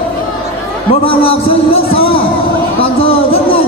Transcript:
Một bạn học sinh lớp 6 bạn giờ rất nhanh.